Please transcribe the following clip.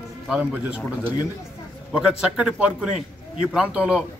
ప్రారంభం చేసుకోవడం జరిగింది. ఒక చక్కటి పార్కుని ఈ ప్రాంతంలో.